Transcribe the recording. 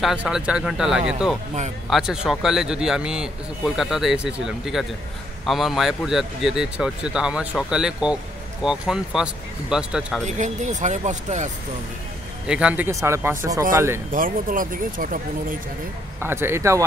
4-4.5 ঘন্টা লাগে তো? আচ্ছা, সকালে যদি আমি কলকাতাতে এসেছিলাম, ঠিক আছে, আমার মায়াপুর যেতে ইচ্ছা হচ্ছে, তো আমার সকালে কখন ফার্স্ট বাসটা ছাড়বে? এখান থেকে 5:30টায় আসতে হবে। এখান থেকে 5:30 সকালে। ধর্মতলা থেকে 6:15 ছাড়ে। আচ্ছা, এটা।